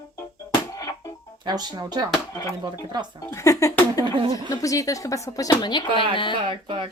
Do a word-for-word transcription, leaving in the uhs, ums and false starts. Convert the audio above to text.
Ja już się nauczyłam, a to nie było takie proste. No później też chyba są poziomy, nie? Kolejne. Tak, tak, tak.